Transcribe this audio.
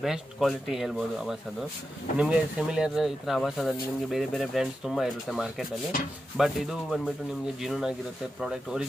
Best quality ಹೇಳ್ಬೋದು ಅವಾಸದು. ನಿಮಗೆ similar ಈ ಥರ ಅವಾಸದಲ್ಲಿ ನಿಮಗೆ ಬೇರೆ ಬೇರೆ ಬ್ರ್ಯಾಂಡ್ಸ್ ತುಂಬ ಇರುತ್ತೆ ಮಾರ್ಕೆಟಲ್ಲಿ. ಬಟ್ ಇದು ಬಂದ್ಬಿಟ್ಟು ನಿಮಗೆ ಜೆನ್ಯೂನ್ ಆಗಿರುತ್ತೆ ಪ್ರಾಡಕ್ಟ್.